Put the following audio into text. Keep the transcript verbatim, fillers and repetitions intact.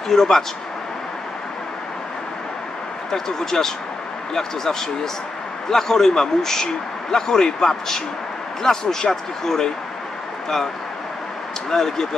I robaczki. I tak to chociaż, jak to zawsze jest, dla chorej mamusi, dla chorej babci, dla sąsiadki chorej, tak, na L G B.